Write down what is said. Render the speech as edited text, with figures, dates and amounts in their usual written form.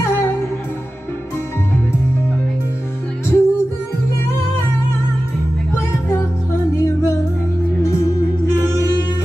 To the land where the honey runs.